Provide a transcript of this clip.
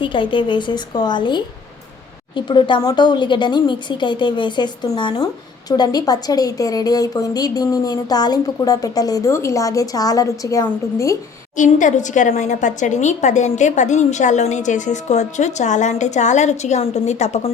అయితే వేసేసుకోవాలి. ఇప్పుడు టమోటో ఉల్లిగడ్డని మిక్సీకి అయితే వేసేస్తున్నాను. చూడండి, పచ్చడి అయితే రెడీ అయిపోయింది. దీన్ని నేను తాలింపు కూడా పెట్టలేదు, ఇలాగే చాలా రుచిగా ఉంటుంది. ఇంత రుచికరమైన పచ్చడిని 10 అంటే 10 నిమిషాల్లోనే చేసేసుకోవచ్చు. చాలా అంటే చాలా రుచిగా ఉంటుంది. తప్పకుండా.